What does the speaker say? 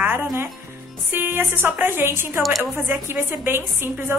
Né? Se ia ser só pra gente, então eu vou fazer aqui, vai ser bem simples. Eu